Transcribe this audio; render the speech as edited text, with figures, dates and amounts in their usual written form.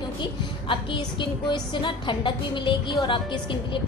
क्योंकि आपकी स्किन को इससे ना ठंडक भी मिलेगी और आपकी स्किन के लिए।